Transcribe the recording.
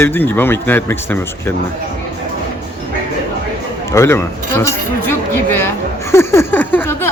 Sevdiğin gibi ama ikna etmek istemiyorsun kendini. Öyle mi? Tadı Nasıl? sucuk gibi. Tadı.